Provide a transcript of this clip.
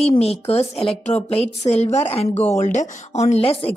Makers electroplate silver and gold on less.